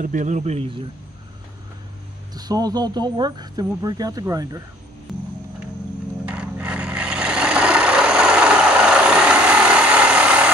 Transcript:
It'll be a little bit easier. If the Sawzall don't work, then we'll break out the grinder.